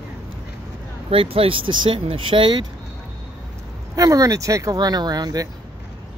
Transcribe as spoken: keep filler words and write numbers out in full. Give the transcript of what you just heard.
Great place to sit in the shade. And we're going to take a run around it.